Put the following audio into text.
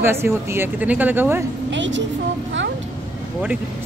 वैसे होती है। कितने का लगा हुआ है? 84 pound. What?